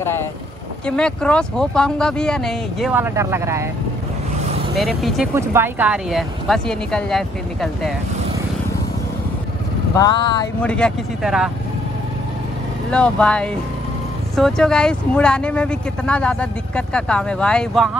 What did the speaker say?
रहा है कि मैं क्रॉस हो पाऊंगा भी या नहीं, ये वाला डर लग रहा है। मेरे पीछे कुछ बाइक आ रही है, बस ये निकल जाए फिर निकलते हैं। भाई मुड़ गया किसी तरह। लो भाई सोचो गाइस, मुड़ाने में भी कितना ज़्यादा दिक्कत का काम है भाई। वहाँ।